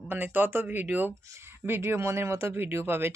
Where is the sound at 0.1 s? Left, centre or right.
Right.